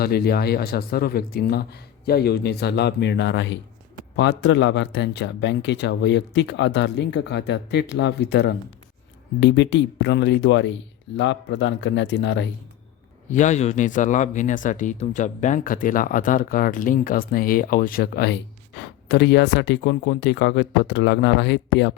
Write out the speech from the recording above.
झालेली आहे, अशा सर्व व्यक्तींना या योजनेचा लाभ मिळणार आहे. पात्र लाभार्थ्यांच्या बँकेच्या वैयक्तिक आधार लिंक खात्यात थेट लाभ वितरण DBT प्रणालीद्वारे लाभ प्रदान करण्यात येणार आहे. या योजनेचा लाभ घेण्यासाठी तुमच्या बँक खात्याला आधार कार्ड लिंक असणे हे आवश्यक आहे. तर यासाठी कोणकोणते कागदपत्र लागणार आहेत ते.